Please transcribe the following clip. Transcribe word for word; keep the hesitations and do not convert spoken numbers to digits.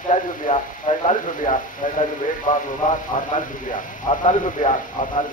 चालीस रुपया, पैंतालीस रुपया, पैंतालीस रुपया, एक बार, दो बार, अड़तालीस रुपया, अड़तालीस रुपया, अड़तालीस।